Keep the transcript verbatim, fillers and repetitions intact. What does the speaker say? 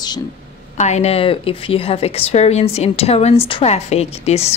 I know if you have experience in Tehran's traffic, this.